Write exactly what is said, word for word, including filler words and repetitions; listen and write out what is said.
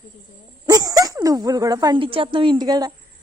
నువ్వులు కూడా పండించేస్తున్నావు ఇంటికాడ.